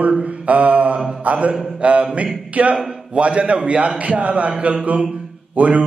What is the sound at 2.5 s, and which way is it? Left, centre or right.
A man's voice, right.